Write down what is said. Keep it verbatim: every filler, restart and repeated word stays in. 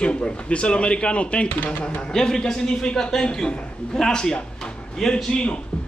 Dice el americano "thank you". Jeffrey, ¿qué significa "thank you"? Gracias. Y en chino.